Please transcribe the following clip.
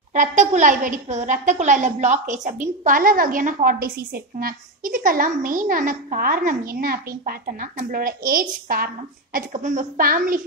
ரத்த குழாய் வெடிப்பு, ரத்த குழாயில் பிளாக்கேஜ் அப்படின்னு பல வகையான ஹார்ட் டிசீஸ் இருக்குங்க. இதுக்கெல்லாம் மெயினான காரணம் என்ன அப்படின்னு பார்த்தோன்னா நம்மளோட ஏஜ் காரணம், அதுக்கப்புறம் நம்ம ஃபேமிலி.